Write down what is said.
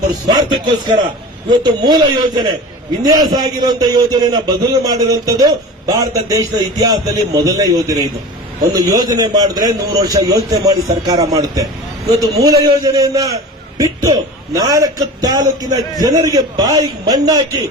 ಸ್ವಾರ್ಥಕ್ಕೋಸ್ಕರ ಇವತ್ತು ಮೂಲ ಯೋಜನೆ ವಿನ್ಯಾಸ ಆಗಿರುವಂತಹ ಯೋಜನೆಯನ್ನ ಬದಲು ಮಾಡಿರುವಂತದ್ದು ಭಾರತ ದೇಶದ ಇತಿಹಾಸದಲ್ಲಿ ಮೊದಲನೇ ಯೋಜನೆ ಇದು. ಒಂದು ಯೋಜನೆ ಮಾಡಿದ್ರೆ 100 ವರ್ಷ ಯೋಜನೆ ಮಾಡಿ ಸರ್ಕಾರ ಮಾಡುತ್ತೆ. ಇವತ್ತು ಮೂಲ ಯೋಜನೆಯನ್ನ ಬಿಟ್ಟು 4 ತಾಲೂಕಿನ ಜನರಿಗೆ ಬಾಯಿಗೆ ಮಣ್ಣಾಕಿ.